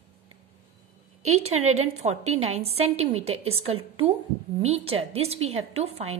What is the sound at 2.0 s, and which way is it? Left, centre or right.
A woman's voice, right.